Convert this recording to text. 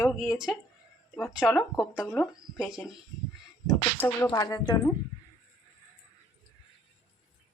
গিয়েছে। এবার চলো কোপ্তাগুলো ভেজে নিই। তো কোপ্তাগুলো ভাজার জন্য।